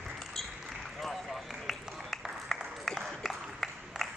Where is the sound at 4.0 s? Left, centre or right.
Centre.